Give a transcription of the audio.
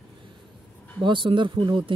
बहुत सुंदर फूल होते हैं।